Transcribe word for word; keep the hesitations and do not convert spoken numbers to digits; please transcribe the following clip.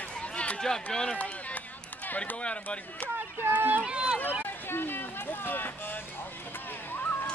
Good job, Jonah. Way to go at him, buddy. Good job, Joe.